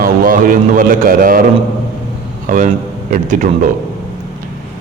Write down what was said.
അള്ളാഹുവിൽ നിന്ന് വല്ല കരാറും അവൻ എടുത്തിട്ടുണ്ടോ?